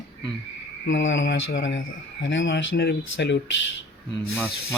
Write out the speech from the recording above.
എന്നുള്ളതാണ് മാഷ് പറഞ്ഞത്. അതിനെ മാഷിനൊരു ബിഗ് സല്യൂട്ട്.